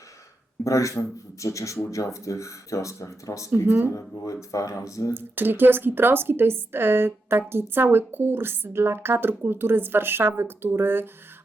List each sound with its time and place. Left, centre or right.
0.6 s a sound: left
1.4 s speech: left
3.7 s speech: right
3.9 s speech: left
5.1 s a woman's voice: right